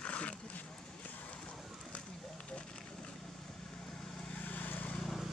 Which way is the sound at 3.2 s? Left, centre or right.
Centre.